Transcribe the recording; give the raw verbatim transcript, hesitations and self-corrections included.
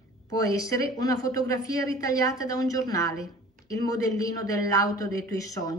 Può essere una fotografia ritagliata da un giornale, il modellino dell'auto dei tuoi sogni.